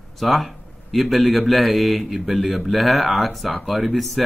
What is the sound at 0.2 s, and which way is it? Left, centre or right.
A man's voice, centre.